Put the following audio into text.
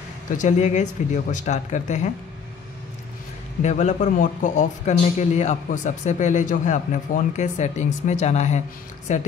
तो चलिए guys, video को स्टार्ट करते हैं। डेवलपर मोड को ऑफ करने के लिए आपको सबसे पहले जो है अपने फ़ोन के सेटिंग्स में जाना है। सेटिंग।